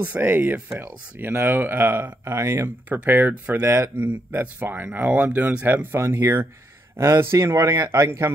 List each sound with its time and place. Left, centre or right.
0.0 s speech: right
2.2 s speech: right
2.9 s speech: right
3.6 s speech: right
4.0 s speech: right
5.9 s speech: right